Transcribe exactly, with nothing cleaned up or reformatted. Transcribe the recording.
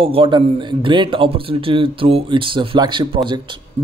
Got a great opportunity through its flagship project.